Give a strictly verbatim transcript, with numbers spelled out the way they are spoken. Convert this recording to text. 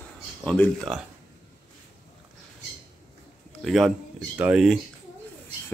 Onde ele tá? Ligado? Ele tá aí.